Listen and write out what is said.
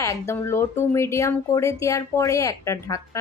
একদম low to medium করে দেওয়ার পরে একটা ঢাকনা।